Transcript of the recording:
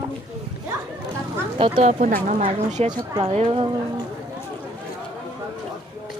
Tau tuaj puag nram no mas zoo siab tshaj plaws.